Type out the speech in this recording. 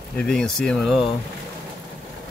If you can see them at all.